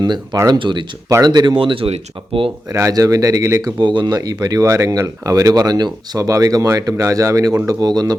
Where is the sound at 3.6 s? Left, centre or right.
Right.